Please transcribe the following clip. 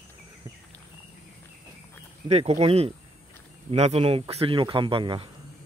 で、ここに謎の薬の看板が。